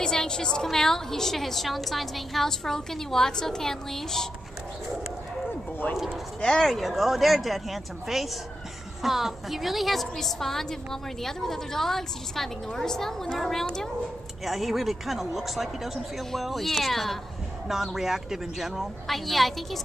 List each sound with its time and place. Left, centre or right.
0.0 s a woman's voice: centre
5.5 s a sound: left
6.6 s a woman's voice: centre
14.4 s a woman's voice: centre